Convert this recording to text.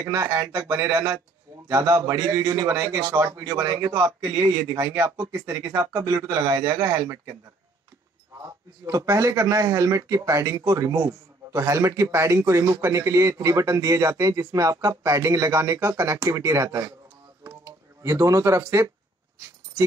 देखना, एंड तक बने रहना। ज़्यादा बड़ी वीडियो नहीं बनाएंगे, शॉर्ट वीडियो बनाएंगे, तो आपके लिए ये दिखाएंगे आपको किस तरीके से आपका ब्लूटूथ लगाया जाएगा हेलमेट के अंदर। तो पहले करना है हेलमेट की पैडिंग को रिमूव। तो हेलमेट की पैडिंग को रिमूव करने के लिए 3 बटन दिए जाते हैं जिसमें आपका पैडिंग लगाने का कनेक्टिविटी रहता है। ये दोनों तरफ से।